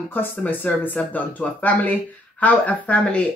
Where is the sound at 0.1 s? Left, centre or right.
Left.